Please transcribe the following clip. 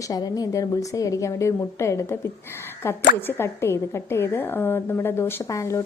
ശരണ്യ എന്താണ് ബുൾസൈ അടിക്കാൻ വേണ്ടി ഒരു മുട്ട എടുത്ത് കത്തി വെച്ച് കട്ട് ചെയ്ത് നമ്മുടെ ദോശ പാനിലോട്ട്.